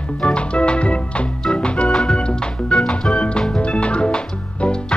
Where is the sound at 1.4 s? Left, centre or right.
Centre.